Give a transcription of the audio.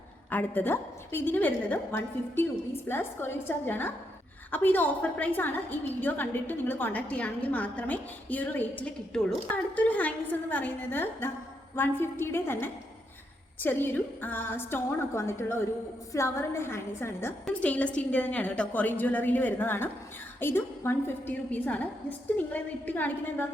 അടുത്തത്. അപ്പോൾ ഇതിന് വരുന്നത് 150 rupees plus courier charge ആണ്. അപ്പോൾ ഇത് ഓഫർ പ്രൈസ് ആണ്. ഈ വീഡിയോ കണ്ടിട്ട് നിങ്ങൾ കോൺടാക്ട് ചെയ്യുകയാണെങ്കിൽ മാത്രമേ ഈ ഒരു റേറ്റിൽ കിട്ടുള്ളൂ. അടുത്തൊരു ഹാങ്ങിങ്സ് എന്ന് പറയുന്നത് 150-യുടെ തന്നെ ചെറിയൊരു സ്റ്റോൺ ഒക്കെ വന്നിട്ടുള്ള ഒരു ഫ്ലവറിന്റെ ഹാങ്ങിങ്സ് ആണിത്. സ്റ്റെയിൻലെസ് സ്റ്റീലിന്റെ തന്നെയാണ് കേട്ടോ. കൊറിയൻ ജ്വല്ലറിയിൽ വരുന്നതാണ്. ഇത് 150 റുപ്പീസാണ്. ജസ്റ്റ് നിങ്ങളെ ഇട്ട് കാണിക്കുന്നത് എന്താണെന്ന്.